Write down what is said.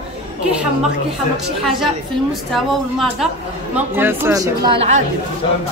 كيحمق كيحمق، شي حاجة في المستوى والماضه ما نقول لكمش والله العظيم.